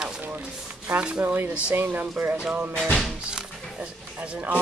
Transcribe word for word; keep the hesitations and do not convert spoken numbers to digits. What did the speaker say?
War, approximately the same number as all Americans as, as in all.